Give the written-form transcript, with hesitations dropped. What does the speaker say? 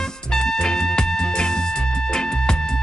(no speech)